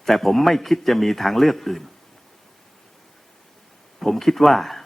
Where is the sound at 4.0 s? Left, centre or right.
Centre.